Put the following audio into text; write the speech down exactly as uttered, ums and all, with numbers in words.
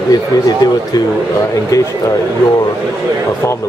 If, if they were to uh, engage uh, your uh, formula.